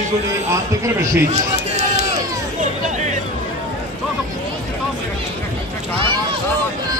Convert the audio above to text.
Ante Grbešić.